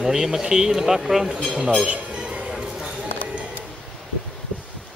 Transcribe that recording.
Maria McKee in the background? Who knows?